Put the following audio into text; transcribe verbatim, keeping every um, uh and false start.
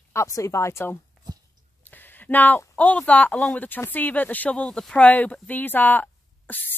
Absolutely vital. Now, all of that, along with the transceiver, the shovel, the probe, these are